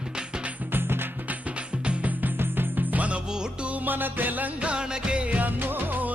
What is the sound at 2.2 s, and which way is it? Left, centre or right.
Music, right.